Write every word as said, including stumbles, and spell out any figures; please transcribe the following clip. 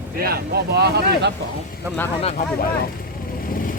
เนี่ยพอบอเขามีซับสองน้ำหนักเขานั่งเขาบ่ไหวหรอก